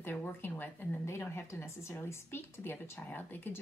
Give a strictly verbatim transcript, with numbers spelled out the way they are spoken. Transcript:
They're working with, and then they don't have to necessarily speak to the other child. They could